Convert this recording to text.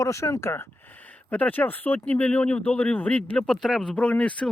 Порошенка витрачав сотні мільйонів доларів в рік для потреб Збройних сил.